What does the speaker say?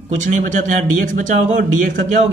कुछ नहीं बचा तो यहाँ dx बचा होगा और dx का क्या हो?